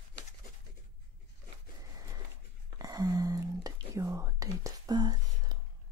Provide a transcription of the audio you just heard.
And your date of birth.